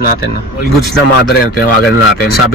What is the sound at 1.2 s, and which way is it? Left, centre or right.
Speech, left.